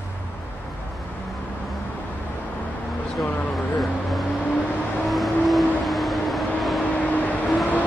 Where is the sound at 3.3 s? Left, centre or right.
Left.